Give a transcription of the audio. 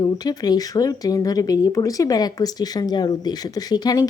উঠে ফ্রেশ হয়ে ট্রেন ধরে বেরিয়ে পড়েছি ব্যারাকপুর স্টেশন যাওয়ার উদ্দেশ্যে। তো সেখানে।